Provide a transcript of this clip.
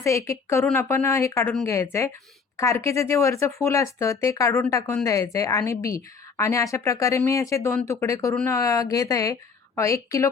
असं एक एक करून आपण हे काढून घ्यायचं आहे. खारकीचं जे वरचं फूल असतं ते काढून टाकून द्यायचं आहे आणि बी. आणि अशा प्रकारे मी असे दोन तुकडे करून घेत आहे. 1 किलो.